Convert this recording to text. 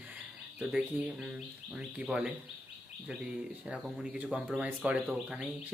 তো দেখি উনি কী বলে, যদি সেরকম উনি কিছু কম্প্রোমাইজ করে তো ওখানেই।